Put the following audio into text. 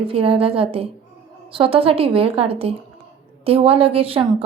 फिरायला जाते, स्वतःसाठी वेळ काढते, तेव्हा लगेच शंका.